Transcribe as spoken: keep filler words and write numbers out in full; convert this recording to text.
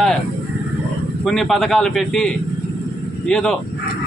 కొన్ని పథకాలు పెట్టి ఏదో.